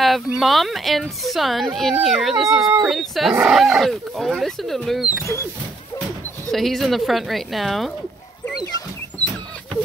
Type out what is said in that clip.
Have mom and son in here. This is Princess and Luke. Oh, listen to Luke. So he's in the front right now.